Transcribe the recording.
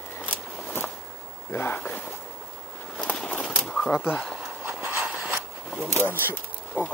Так. Хата. Идем дальше. Опа.